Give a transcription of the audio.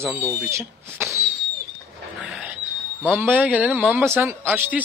Olduğu için. Mamba'ya gelelim. Mamba sen aç değilsin.